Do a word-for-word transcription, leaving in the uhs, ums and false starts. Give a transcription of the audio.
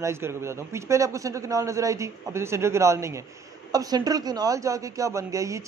करके बताता हूँ। पीछे पहले आपको सेंट्रल कनाल नजर आई थी, अब इसे सेंट्रल कनाल नहीं है। अब सेंट्रल कनाल जाके क्या बन गया, ये।